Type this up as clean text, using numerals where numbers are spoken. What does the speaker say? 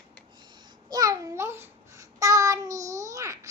อย่างแรกตอนนี้อะ